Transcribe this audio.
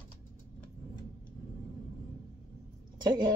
Take care.